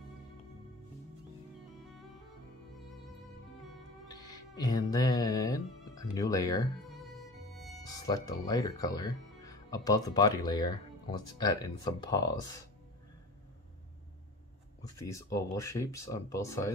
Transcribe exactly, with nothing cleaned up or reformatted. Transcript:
And then a new layer, select the lighter color above the body layer. Let's add in some paws with these oval shapes on both sides.